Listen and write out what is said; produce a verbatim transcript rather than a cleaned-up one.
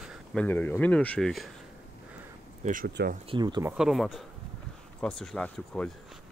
Mennyire jó a minőség, és hogyha kinyújtom a karomat, akkor azt is látjuk, hogy.